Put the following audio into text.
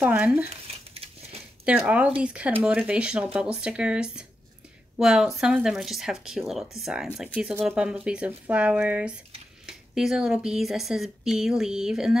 Fun. They're all these kind of motivational bubble stickers. Well, some of them are just have cute little designs. Like these are little bumblebees and flowers. These are little bees that says believe. And